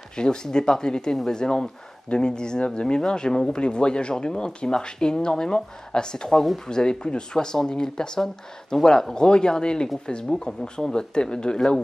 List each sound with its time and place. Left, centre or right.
0.1 s speech: centre